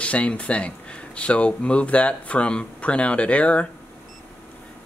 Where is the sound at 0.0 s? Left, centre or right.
Centre.